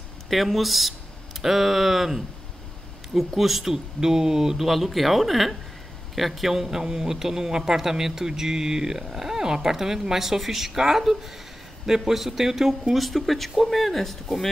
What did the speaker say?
Temos o custo do aluguel, né? Que aqui eu tô num apartamento um apartamento mais sofisticado. Depois tu tem o teu custo para te comer, né? Se tu comer.